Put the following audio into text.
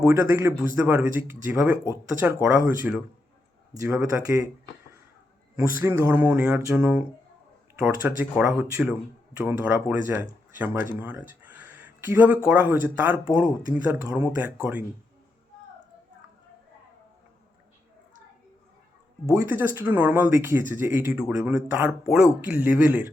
বইটা দেখলে বুঝতে পারবে যে যেভাবে অত্যাচার করা হয়েছিল, যেভাবে তাকে মুসলিম ধর্ম নেওয়ার জন্য টর্চার যে করা হচ্ছিল, যখন ধরা পড়ে যায় সম্ভাজি মহারাজ, কীভাবে করা হয়েছে, তারপরও তিনি তার ধর্ম ত্যাগ করেনি। বইতে জাস্ট একটু নর্মাল দেখিয়েছে যে এইটুকু করে, মানে তারপরেও কী লেভেলের।